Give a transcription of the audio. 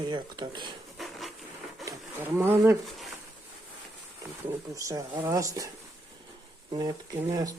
Як тут? Так, кармани. Тут ніби все гаразд. Нитки не.